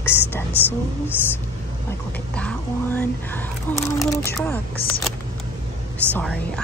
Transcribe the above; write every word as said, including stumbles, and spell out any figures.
Stencils. Like, look at that one. Oh, little trucks. Sorry.